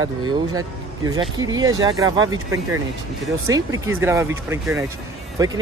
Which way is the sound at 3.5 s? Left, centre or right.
Centre.